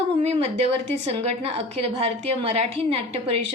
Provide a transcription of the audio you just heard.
रंगभूमी मध्यवर्ती संघटना, अखिल भारतीय मराठी नाट्य परिषद.